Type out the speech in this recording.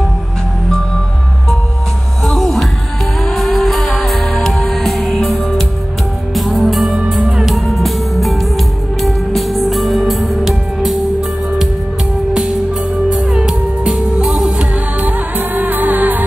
Oh, I. Oh,